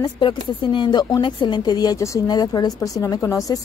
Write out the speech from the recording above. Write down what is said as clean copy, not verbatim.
Espero que estés teniendo un excelente día. Yo soy Nadia Flores, por si no me conoces.